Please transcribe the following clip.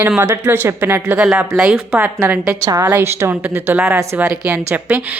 నేను మొదట్లో చెప్పినట్లుగా లైఫ్ పార్ట్నర్ అంటే చాలా ఇష్టం ఉంటుంది తులారాశి వారికి అని చెప్పి.